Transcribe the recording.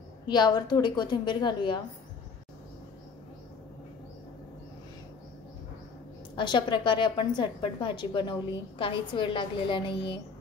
यावर थोडी कोथिंबीर घालूया. अशा प्रकारे आपण झटपट भाजी बनवली, काहीच वेळ लागलेला नाहीये.